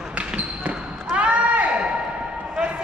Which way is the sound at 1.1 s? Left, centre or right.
Right.